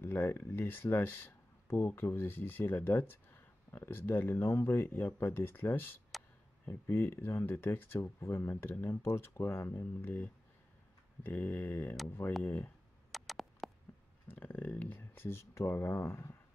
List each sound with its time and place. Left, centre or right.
0.0 s speech: left
13.1 s a sound: centre
14.2 s speech: left